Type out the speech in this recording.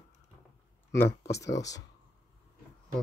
Да, поставился.